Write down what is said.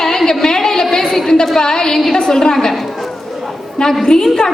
இங்க மேடையில பேசிட்டு இருந்தப்ப என்கிட்ட சொல்றாங்க, நான் கிரீன் கார்டு.